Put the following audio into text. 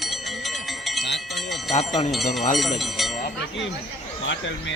તાતણીયો ધરો હાલ બાજુ. આપણે કેમ પાટલ.